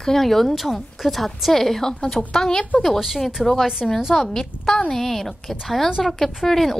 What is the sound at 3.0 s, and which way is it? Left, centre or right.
A woman's voice, centre.